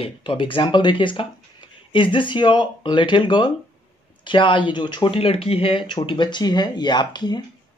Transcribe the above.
तो अब एग्जाम्पल देखिए इसका। Is this your little girl? क्या ये जो छोटी लड़की है, छोटी बच्ची है, ये आपकी है?